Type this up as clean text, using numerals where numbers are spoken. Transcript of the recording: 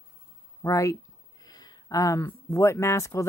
Right? What mask will